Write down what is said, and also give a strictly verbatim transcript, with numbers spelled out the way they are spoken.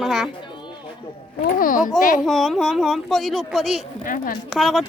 นะคะ โอ้โห โอ้โอ้หอมหอมหอมปดอีลูกปดอี อ่ะ ค่ะเราก็